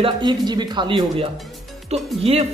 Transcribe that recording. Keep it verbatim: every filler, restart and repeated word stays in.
मेरा एक G B खाली हो गया। तो ये।